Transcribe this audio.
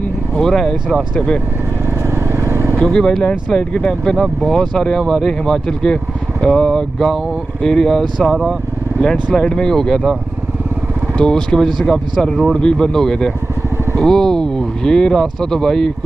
हो रहा है इस रास्ते पे, क्योंकि भाई लैंडस्लाइड के टाइम पे ना बहुत सारे हमारे हिमाचल के गांव एरिया सारा लैंडस्लाइड में ही हो गया था, तो उसकी वजह से काफ़ी सारे रोड भी बंद हो गए थे। वो ये रास्ता तो भाई।